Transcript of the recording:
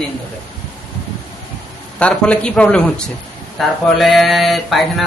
দিন ধরে। তার ফলে কি প্রবলেম হচ্ছে? তার ফলে পায়খানা।